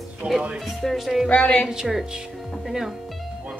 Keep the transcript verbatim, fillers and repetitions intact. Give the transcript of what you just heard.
It's Thursday. We're going to church. I know.